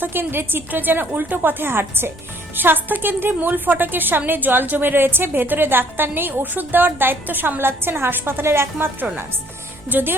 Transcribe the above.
কেন্দ্রে চিত্র যেন উল্টো পথে হাঁটছে। স্বাস্থ্যকেন্দ্রে মূল ফটকের সামনে জল জমে রয়েছে, ভেতরে ডাক্তার নেই, ওষুধ দেওয়ার দায়িত্ব সামলাচ্ছেন হাসপাতালের একমাত্র নার্স। যদিও